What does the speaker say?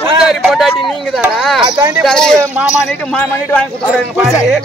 பூசாரி பொண்டாட்டி நீங்க தானா? அதாண்டி மாமா நீட்டு மாமா நீட்டு வாங்கி கொடுக்குறாங்க பாரு.